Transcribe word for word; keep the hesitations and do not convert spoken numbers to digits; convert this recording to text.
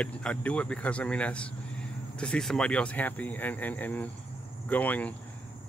I do it because, I mean, that's to see somebody else happy and, and, and going.